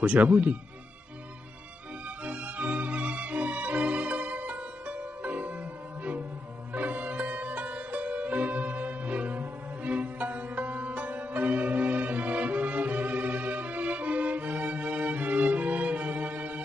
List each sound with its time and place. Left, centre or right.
0.0 s speech: right
2.2 s music: right
6.7 s music: right